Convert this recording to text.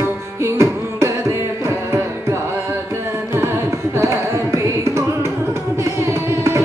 ಹಿಂಗದೆ ಪ್ರಹ್ಲಾದನ ಅಪ್ಪಿಕೊಂಡೆ.